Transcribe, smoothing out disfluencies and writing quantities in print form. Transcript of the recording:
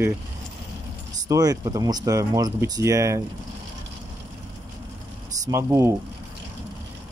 Стоит, потому что, может быть, я смогу.